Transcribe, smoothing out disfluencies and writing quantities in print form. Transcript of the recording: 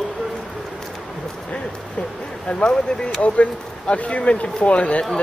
And why would they be open? A human can fall in it.